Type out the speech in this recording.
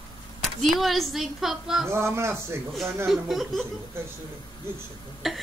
Do you want to sing, Papa? No, I'm not sing. Okay, I'm not in the mood to sing. Okay, sweetie? You sing. Okay.